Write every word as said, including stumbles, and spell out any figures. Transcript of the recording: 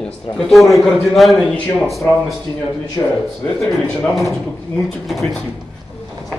Которые кардинально ничем от странности не отличаются. Это величина мультипликативная.